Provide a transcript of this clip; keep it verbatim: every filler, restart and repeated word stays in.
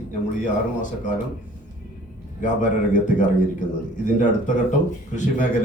നമ്മൾ ഈ ആറുമാസക്കാലം വ്യാപാര രംഗത്തേക്ക് ഇറങ്ങിയിരിക്കുന്നത്. ഇതിന്റെ അടുത്ത ഘട്ടം കൃഷി മേഖല.